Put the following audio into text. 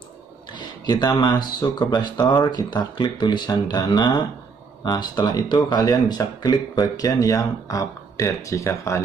Kita masuk ke Play Store, kita klik tulisan Dana. Nah, setelah itu kalian bisa klik bagian yang update jika kalian